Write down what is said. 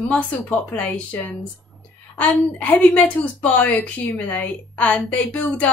Mussel populations. And heavy metals bioaccumulate and they build